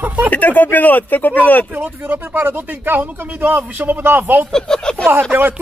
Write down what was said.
E teu copiloto, teu copiloto? O copiloto virou preparador, tem carro, nunca me deu uma, chamou pra dar uma volta. Porra, Del, é tu.